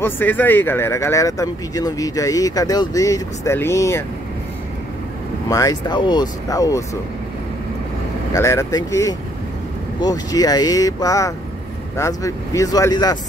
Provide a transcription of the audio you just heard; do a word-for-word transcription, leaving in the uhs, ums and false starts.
Vocês aí, galera. A galera tá me pedindo um vídeo aí. Cadê os vídeos, Costelinha? Mas tá osso, tá osso. Galera tem que curtir aí pra dar as visualizações.